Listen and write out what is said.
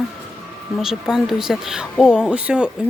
Може, панду взяти. О, ось.